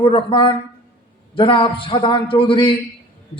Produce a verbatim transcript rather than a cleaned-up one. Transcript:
রহমান, জনাব সাধান চৌধুরী।